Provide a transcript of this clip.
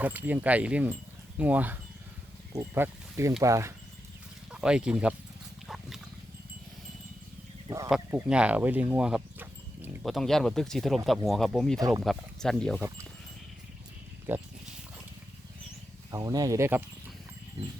ครับเลี้ยงไก่เลี้ยงงัว ปลูกผักเลี้ยงปลา ไว้กินครับ ปลูกผักปลูกหญ้าเอาไว้เลี้ยงงัวครับ บ่ต้องย่านบ่ตึกสีถล่มทับหัวครับบ่มีถล่มครับสั้นเดียวครับ ก็ เอาแน่อยู่ได้ครับ